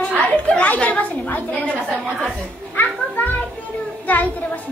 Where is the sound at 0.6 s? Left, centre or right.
Left.